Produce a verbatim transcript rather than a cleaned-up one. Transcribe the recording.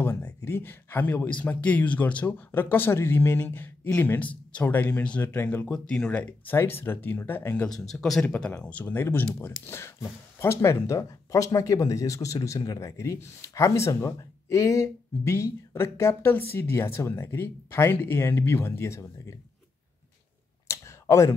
भन्दाखेरि हामी अब यसमा के युज गर्छौँ र कसरी रिमेनिङ इलिमेन्ट्स, छवटा इलिमेन्ट्स हुन्छ ट्रायङ्गलको, तिनवटा साइड्स र तिनवटा एङ्गल्स हुन्छ, कसरी पत्ता लगाउँछौँ भन्दाखेरि बुझ्नु पर्यो। ल फर्स्टमा हेरौँ त, फर्स्टमा के भन्दैछ यसको सोल्युसन गर्दाखेरि हामीसँग ए बी र क्यापिटल सी दिएको छ भन्दाखेरि find A and be भनिदिएछ भन्दाखेरि अब हेरौँ।